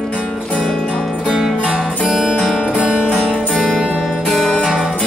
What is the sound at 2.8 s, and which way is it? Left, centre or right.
Music, right.